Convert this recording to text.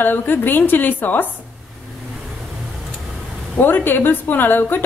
அளவுக்கு green chilli sauce, 1 table spoon அளவுக்கு.